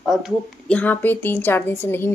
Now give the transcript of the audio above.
और धूप यहाँ पे 3-4 दिन से नहीं।